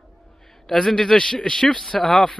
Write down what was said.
Da sind diese Schiffshafen.